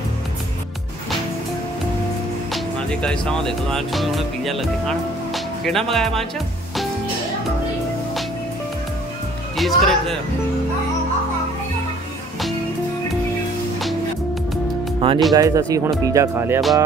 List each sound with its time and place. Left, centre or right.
2.5 s speech: centre
9.6 s speech: centre
15.0 s speech: centre